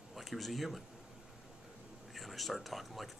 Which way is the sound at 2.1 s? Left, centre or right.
Centre.